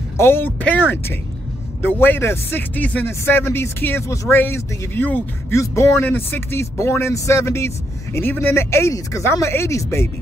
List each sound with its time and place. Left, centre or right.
0.2 s speech: left
5.5 s speech: left
5.9 s speech: left